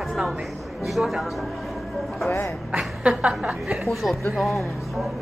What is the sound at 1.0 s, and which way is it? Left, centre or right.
Speech, centre.